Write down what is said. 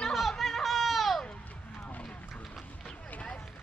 The hole, find the hole!